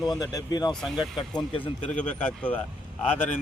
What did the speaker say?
ಒಂದು ಡಬ್ಬಿ ನಾವು ಸಂಗಟ ಕಟ್ಕೊಂಡು ಕೇಸಿಂದ ತಿರುಗಬೇಕಾಗ್ತದೆ. ಆದ್ದರಿಂದ.